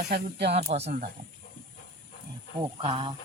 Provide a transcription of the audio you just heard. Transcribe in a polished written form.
গুড়টা আমার পছন্দ হয়, পোকা।